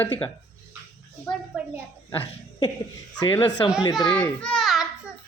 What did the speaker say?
जाते का? बंद पडले आता. सेलच संपलेत रे. असं.